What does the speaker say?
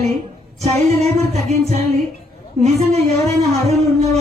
Child labour తగ్గించాలి. నిజంగా ఎవరైనా అర్హులు ఉన్న.